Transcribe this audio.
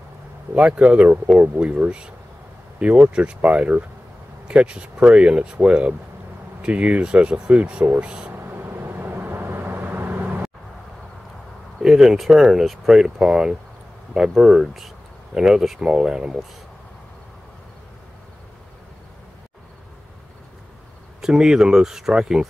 Like other orb weavers, the orchard spider catches prey in its web to use as a food source. It in turn is preyed upon by birds and other small animals. To me, the most striking